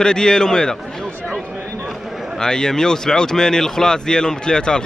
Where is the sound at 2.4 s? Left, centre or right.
Centre.